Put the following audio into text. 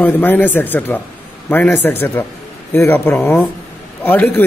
இது minus etcetera minus etcetera. இதுக்கப்புறம் அடுக்கு.